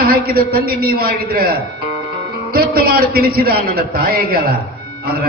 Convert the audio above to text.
ಹಾಕಿದ ತಂದೆ ನೀವಾಗಿದ್ರ, ತುತ್ತು ಮಾಡಿ ತಿನಿಸಿದ ನನ್ನ ತಾಯಿಗಳ. ಆದ್ರ.